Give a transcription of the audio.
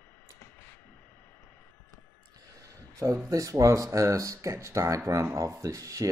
So this was a sketch diagram of the